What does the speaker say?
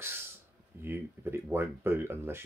But it won't boot unless